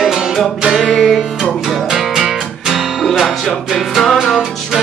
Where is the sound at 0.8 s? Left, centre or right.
Centre.